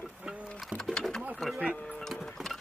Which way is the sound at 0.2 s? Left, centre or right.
Centre.